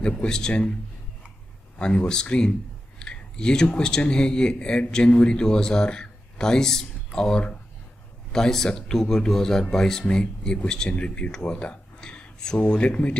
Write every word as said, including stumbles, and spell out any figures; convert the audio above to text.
The question on your screen. ये जो question है, ये आठ जनवरी दो हज़ार तेईस और तेईस अक्टूबर दो हज़ार बाईस में ये क्वेश्चन रिपीट हुआ था। So let me.